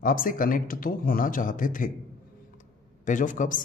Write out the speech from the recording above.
आपसे कनेक्ट तो होना चाहते थे। Page of cups.